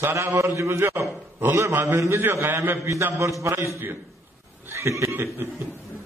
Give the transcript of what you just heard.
Sana borcumuz yok. Oğlum haberiniz yok. IMF bizden borç para istiyor.